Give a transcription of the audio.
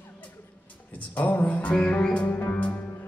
It's alright.